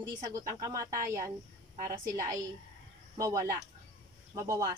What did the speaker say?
Hindi sagot ang kamatayan para sila ay mawala, mabawasan.